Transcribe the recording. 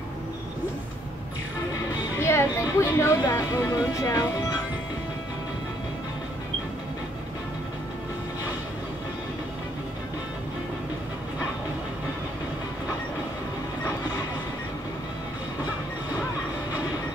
Yeah, I think we know that, Omochao.